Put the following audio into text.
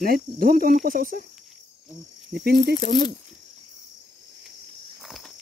Nay, duhom to ko sa usa. Depende sa unod.